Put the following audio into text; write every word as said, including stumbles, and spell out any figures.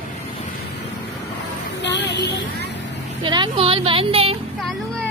चिराग mall बंद है। चालू है।